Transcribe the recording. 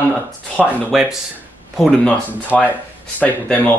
I tightened the webs, pulled them nice and tight, stapled them off.